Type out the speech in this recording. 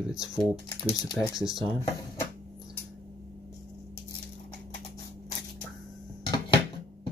It's 4 booster packs this time.